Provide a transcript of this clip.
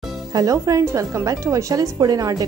Hello friends, welcome back to Vaishali's Food and Art.